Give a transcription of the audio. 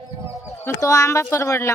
मग तो आंबा परवडला.